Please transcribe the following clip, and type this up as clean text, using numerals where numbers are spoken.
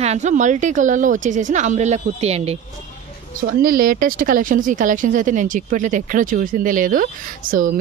హ్యాండ్స్లో multi కలర్లో వచ్చేసేసిన umbrella kurti అండి. So అన్ని లేటెస్ట్ కలెక్షన్స్. ఈ కలెక్షన్స్ అయితే నేను చిక్పేటలో అయితే ఎక్కడ చూసిందే లేదు. సో.